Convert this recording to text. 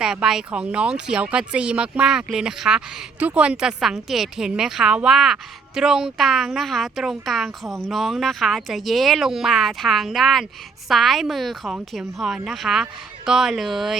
แต่ใบของน้องเขียวขจีมากๆเลยนะคะ ทุกคนจะสังเกตเห็นไหมคะว่า ตรงกลางนะคะ ตรงกลางของน้องนะคะ จะเย้ลงมาทางด้านซ้ายมือของเข็มพรนะคะ ก็เลย